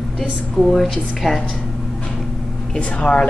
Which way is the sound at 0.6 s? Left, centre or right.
Centre.